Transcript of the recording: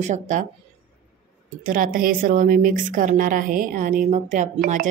शकता. तर आता हे सर्व मी मिक्स करणार आहे आणि मग त्या माझ्या.